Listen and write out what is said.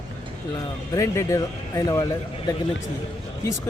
Brain dead అయిన వాళ్ళ దగ్గర నుంచి తీసుకుని.